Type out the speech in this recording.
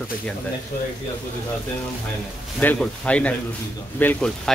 रुपये के अंदर। नेक्स्ट वैरायटी आपको दिखाते हैं हम हाई नेक। बिल्कुल, हाई नेक। बिल्कुल।